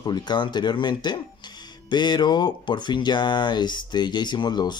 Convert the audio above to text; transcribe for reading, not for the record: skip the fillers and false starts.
Publicado anteriormente, pero por fin ya hicimos los